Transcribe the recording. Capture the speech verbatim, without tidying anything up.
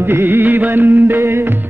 ജീവന്റെ.